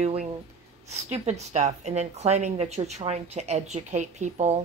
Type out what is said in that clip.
Doing stupid stuff and then claiming that you're trying to educate people.